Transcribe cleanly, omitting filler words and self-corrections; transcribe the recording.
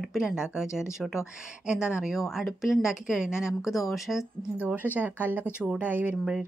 അടുപ്പിലുണ്ടാക്കാൻ വിചാരിച്ചു കേട്ടോ. എന്താണെന്നറിയോ, അടുപ്പിലുണ്ടാക്കി കഴിഞ്ഞാൽ നമുക്ക് ദോശ കല്ലൊക്കെ ചൂടായി വരുമ്പോഴേക്കും.